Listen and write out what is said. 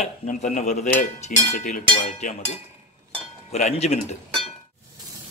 ഇങ്ങനെ തന്നെ വെറുതെ ചീനച്ചട്ടിയിലിട്ട് വഴറ്റിയാൽ മതി. ഒരു 5 മിനിറ്റ്.